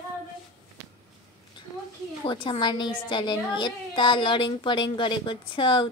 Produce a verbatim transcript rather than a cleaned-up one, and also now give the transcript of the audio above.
पोछा मार्ने स्टाइल हेर्नु, यता लडेङ पडेङ गरेको छ।